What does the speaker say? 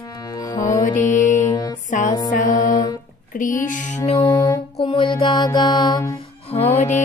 হরে সা সা কৃষ্ণ কোমল গা গা হরে।